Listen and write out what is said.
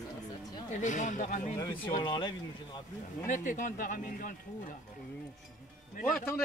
Et les grandes baramines. Mais si on l'enlève, il ne nous gênera plus. Mets tes grandes baramines dans le trou, là. Oh, attendez.